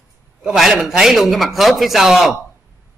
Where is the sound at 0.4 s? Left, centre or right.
Centre.